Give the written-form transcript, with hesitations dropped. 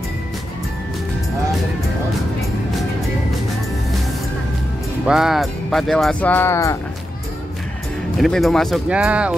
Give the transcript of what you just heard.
Empat dewasa. Ini pintu masuknya.